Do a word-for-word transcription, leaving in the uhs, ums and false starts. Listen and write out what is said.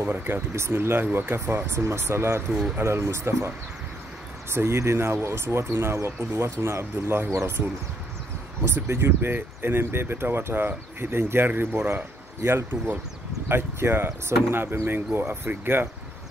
Wabarakatu. Bismillahi wa kafa, summa salatu ala almustafa sayyidina wa uswatuna wa qudwatuna Abdullahi wa rasuluh. Musidɓe julɓe, enen ɓe ɓe tawata hiɗen jarribora yaltugol acca sonnaɓe men goo Afrique ga.